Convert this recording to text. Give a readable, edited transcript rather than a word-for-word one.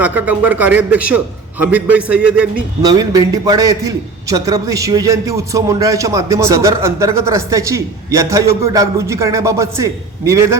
नाका कामगार कार्याध्यक्ष हमीदभाई सय्यद यांनी नवीन भेंडीपाडा येथील छत्रपती शिवजयंती उत्सव मंडळाच्या माध्यमातून सदर अंतर्गत रस्त्याची यथायोग्य डागडुजी करण्याबाबतचे निवेदन.